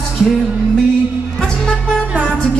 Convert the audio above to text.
Killing me. 마지막만.